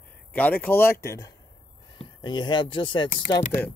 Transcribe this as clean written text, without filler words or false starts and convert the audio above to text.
Got it collected. And you have just that stuff that